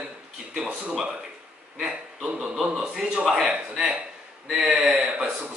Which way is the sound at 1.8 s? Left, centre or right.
Centre.